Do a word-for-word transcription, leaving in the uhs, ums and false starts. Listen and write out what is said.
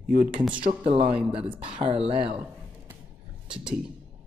You would construct a line that is parallel to T.